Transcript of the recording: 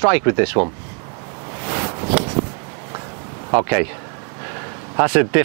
Strike with this one. Okay, that's a